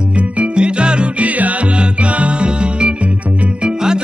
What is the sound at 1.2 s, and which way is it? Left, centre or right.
Music, right.